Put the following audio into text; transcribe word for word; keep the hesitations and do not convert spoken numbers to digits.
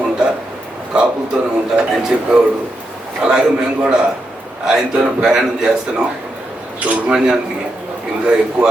ఉంటా, కాపులతోనే ఉంటా అని చెప్పేవాడు. అలాగే మేము కూడా ఆయనతోనే ప్రయాణం చేస్తున్నాం. సుబ్రహ్మణ్యానికి ఇంకా ఎక్కువ.